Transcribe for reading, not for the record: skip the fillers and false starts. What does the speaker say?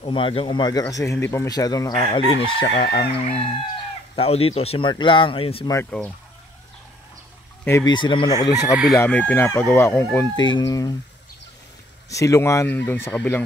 Umagang umaga kasi hindi pa masyadong nakakalinis. Tsaka ang tao dito, si Mark lang. Ayun si Mark, oh. Eh, busy naman ako dun sa kabila. May pinapagawa akong konting silungan dun sa kabilang.